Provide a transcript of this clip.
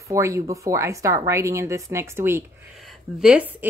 For you before I start writing in this next week. This